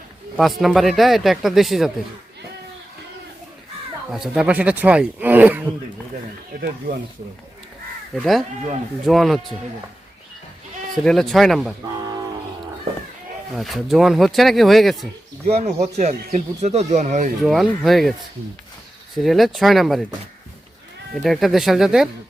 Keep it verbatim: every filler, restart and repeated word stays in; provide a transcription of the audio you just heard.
পাঁচ নাম্বার এটা, এটা একটা দেশি জাতের। আচ্ছা, তারপর সেটা ছয়। মুন্ডি, এই দেখেন, এটা জোয়ান হচ্ছে ভাই। এটা জোয়ান হচ্ছে। জোয়ান হচ্ছে। সিরিয়ালের ছয় নাম্বার। আচ্ছা, জোয়ান হচ্ছে নাকি হয়ে গেছে? জোয়ান হচ্ছে আর কি, খিল ফুটছে তো জোয়ান হয়ে গেছে। জোয়ান হয়ে গেছে। সিরিয়ালের ছয় নাম্বার এটা, এটা একটা দেশাল জাতের।